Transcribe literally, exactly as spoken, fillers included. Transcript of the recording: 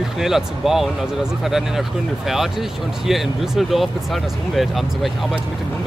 Schneller zu bauen. Also da sind wir dann in einer Stunde fertig und hier in Düsseldorf bezahlt das Umweltamt sogar. Ich arbeite mit dem Umweltamt.